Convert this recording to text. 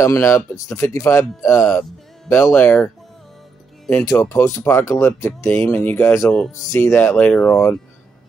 Coming up, it's the 55 Bel Air into a post-apocalyptic theme, and you guys will see that later on.